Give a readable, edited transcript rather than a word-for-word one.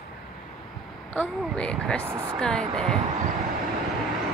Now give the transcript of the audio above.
All the way across the sky there.